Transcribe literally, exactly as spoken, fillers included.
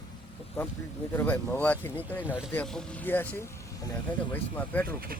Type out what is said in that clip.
Complete મિત્રો ભાઈ, મવાથી નીકળીને અડધે પૂગી ગયા છે અને હવે વયસમાં પેટ્રોલ ખૂટી.